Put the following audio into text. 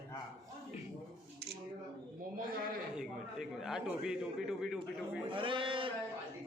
મોમોઝ आ रहे. એક મિનિટ, એક મિનિટ. આ ટોપી, ટોપી, ટોપી, ટોપી, ટોપી. અરે.